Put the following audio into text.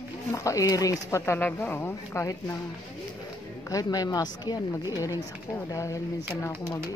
Naka-earrings pa talaga, oh. Kahit may mask yan, mag-earrings ako dahil minsan na ako mag.